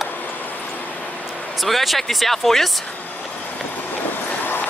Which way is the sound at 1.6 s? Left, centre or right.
Centre.